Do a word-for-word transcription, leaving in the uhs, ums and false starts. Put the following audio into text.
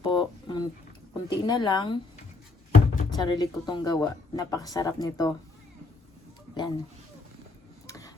Po, kunti na lang. Sarili ko tong gawa. Napakasarap nito. Yan.